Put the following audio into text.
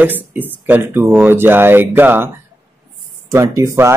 X equal to हो जाएगा 25।